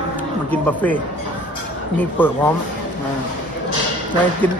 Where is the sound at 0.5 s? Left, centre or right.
Centre.